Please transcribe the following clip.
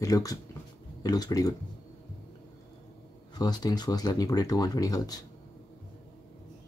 It looks pretty good. First things first, let me put it to 120 Hertz.